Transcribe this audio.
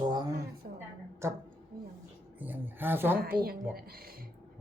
2 52 กับ อิหยัง อิหยัง52 ปู อิหยัง บอก นี่แหละ